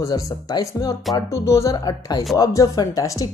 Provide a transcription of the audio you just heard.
2027 में और पार्ट 2 2028। तो अब जब फैंटास्टिक